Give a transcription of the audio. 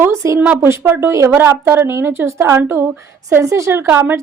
Cinema Pushpa 2 ఎవరు ఆపుతారో నేను చూస్తా అంటూ సెన్సేషనల్ కామెంట్స్.